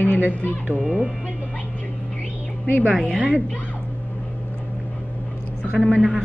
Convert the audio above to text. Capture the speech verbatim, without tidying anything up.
Nila dito, may bayad. Saka naman.